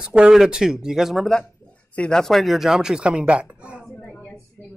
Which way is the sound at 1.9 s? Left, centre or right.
Centre.